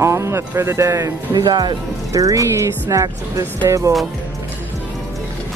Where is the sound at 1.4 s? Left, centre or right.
Right.